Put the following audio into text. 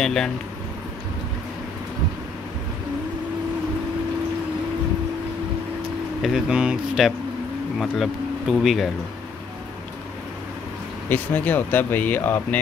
Island. इसे तुम step मतलब 2 भी कह लो। इसमें क्या होता है भाई, आपने।